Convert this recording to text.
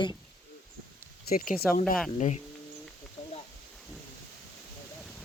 เช็ดแค่สองด้านเลย เช็ดสองด้าน